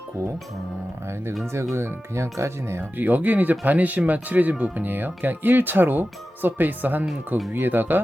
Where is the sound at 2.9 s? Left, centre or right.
Right.